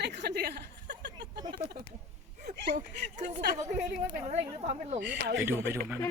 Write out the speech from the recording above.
คนเดียว คือกูคิดว่าคือลิงมันเป็นมะเร็งหรือเปล่าเป็นโรคหรือเปล่า ไปดูไปดูมา